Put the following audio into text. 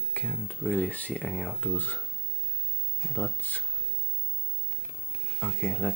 Can't really see any of those dots. Okay, let's.